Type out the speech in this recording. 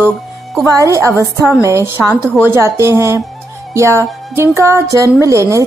लोग कुंवारी अवस्था में शांत हो जाते हैं या जिनका जन्म लेने।